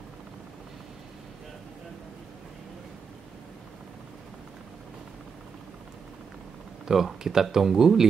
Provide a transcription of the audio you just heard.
Tuh, kita tunggu.